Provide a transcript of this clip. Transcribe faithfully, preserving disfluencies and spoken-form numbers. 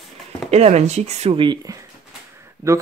Et la magnifique souris. Donc